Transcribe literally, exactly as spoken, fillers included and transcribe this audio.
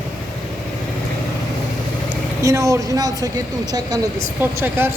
Yine orijinal soketli uçak kanadı stop çakar.